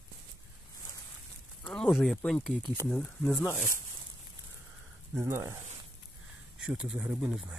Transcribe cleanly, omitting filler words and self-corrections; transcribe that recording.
А може, є пеньки якісь, не знаю. Не знаю. Що це за гриби, не знаю.